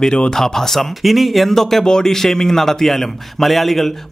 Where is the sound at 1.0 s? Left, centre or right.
Centre.